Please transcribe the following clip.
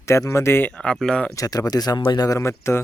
त्यातमध्ये आपलं छत्रपती संभाजीनगरमध्ये.